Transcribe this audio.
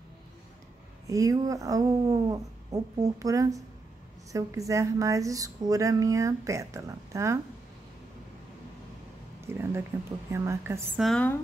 E o púrpura, se eu quiser mais escura a minha pétala, tá? Tirando aqui um pouquinho a marcação.